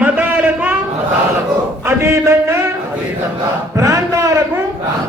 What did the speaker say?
మతాలకు అతీతంగా, ప్రాంతాలకు.